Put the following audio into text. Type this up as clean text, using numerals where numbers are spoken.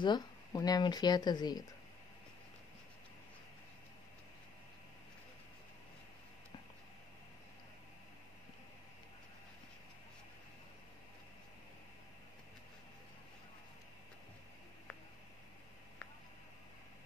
ونعمل فيها تزايد.